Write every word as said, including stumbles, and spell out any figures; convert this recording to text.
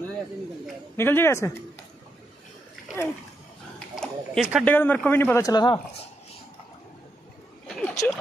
निकल जाएगा ऐसे। इस खड्डे का तो मेरे को भी नहीं पता चला था।